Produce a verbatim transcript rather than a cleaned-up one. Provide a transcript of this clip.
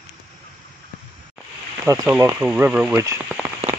That's a local river which